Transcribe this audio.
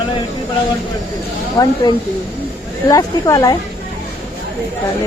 120. Plastic वाला है.